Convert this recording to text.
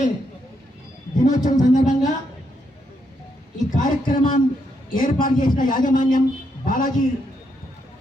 దినోత్సవం సందర్భంగా ఈ కార్యక్రమం ఏర్పాటు చేసిన యాజమాన్యం బాలాజీ.